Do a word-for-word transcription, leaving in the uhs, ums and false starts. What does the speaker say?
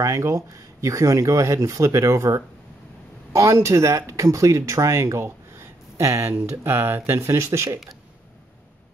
Triangle, you can go ahead and flip it over onto that completed triangle and uh, then finish the shape.